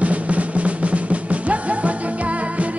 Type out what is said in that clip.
Just what you got.